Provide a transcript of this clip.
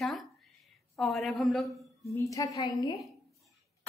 और अब हम लोग मीठा खाएंगे।